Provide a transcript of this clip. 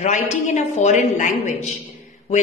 Writing in a foreign language will